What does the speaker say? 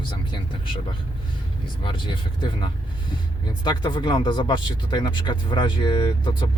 W zamkniętych szybach jest bardziej efektywna. Więc tak to wygląda. Zobaczcie tutaj na przykład w razie to, co